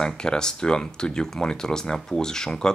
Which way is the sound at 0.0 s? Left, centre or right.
Centre.